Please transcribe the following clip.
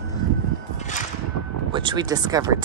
Which we discovered